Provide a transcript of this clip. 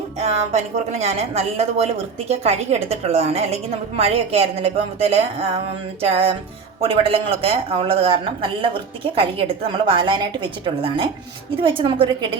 പനിക്കൂർക്കല ഞാൻ നല്ലതുപോലെ വൃത്തിക്ക് കഴുകിയെടുത്തിട്ടുള്ളതാണ്. അല്ലെങ്കിൽ നമുക്ക് മഴയൊക്കെ ആയിരുന്നല്ലോ, ഇപ്പം ഇതിൽ പൊടിപടലങ്ങളൊക്കെ ഉള്ളത് കാരണം നല്ല വൃത്തിക്ക് കഴുകിയെടുത്ത് നമ്മൾ വാലാനായിട്ട് വെച്ചിട്ടുള്ളതാണ്. ഇത് വെച്ച് നമുക്കൊരു കിടിലൻ.